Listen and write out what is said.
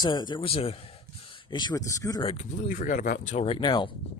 There was a issue with the scooter I'd completely forgot about until right now.